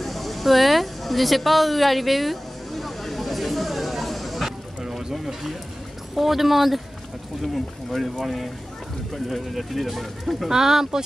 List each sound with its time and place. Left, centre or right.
0.0 s a sound: centre
6.1 s speech: centre
9.1 s speech: centre
10.5 s speech: centre